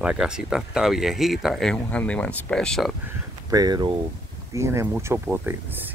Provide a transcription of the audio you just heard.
La casita está viejita, es un handyman special, pero tiene mucho potencial.